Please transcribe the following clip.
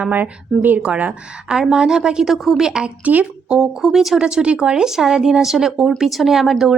আমার বের করা। আর মানহা পাখি তো খুবই অ্যাক্টিভ, ও খুবই ছোটাছুটি করে সারাদিন। আসলে ওর পিছনে আমার।